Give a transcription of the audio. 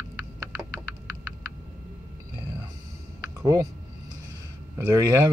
Yeah, cool. Well, there you have it.